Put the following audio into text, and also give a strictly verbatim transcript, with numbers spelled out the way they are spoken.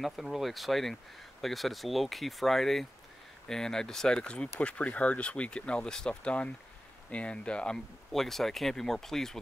Nothing really exciting. Like I said, it's low-key Friday, and I decided, because we pushed pretty hard this week getting all this stuff done, and uh, I'm, like I said, I can't be more pleased with